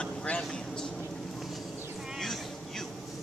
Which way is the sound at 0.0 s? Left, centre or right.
Centre.